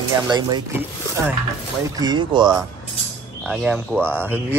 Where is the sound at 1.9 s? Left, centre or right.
Centre.